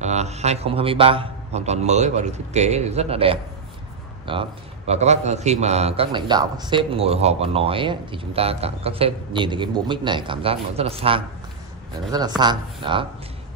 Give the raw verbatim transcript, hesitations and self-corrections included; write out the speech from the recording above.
À, hai không hai ba hoàn toàn mới và được thiết kế thì rất là đẹp. Đó. Và các bác khi mà các lãnh đạo, các sếp ngồi họp và nói ấy, thì chúng ta cả các sếp nhìn thấy cái bộ mic này cảm giác nó rất là sang. Đấy, nó rất là sang. Đó.